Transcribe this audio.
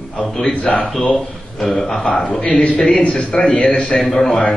Autorizzato a farlo, e le esperienze straniere sembrano